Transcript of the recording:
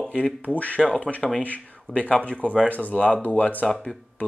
Ele puxa automaticamente o backup de conversas lá do WhatsApp.